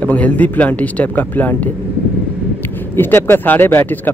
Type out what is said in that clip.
एवं healthy plant, इस type का प्लांट है। इस टाइप का सारे वैरायटीज़ का।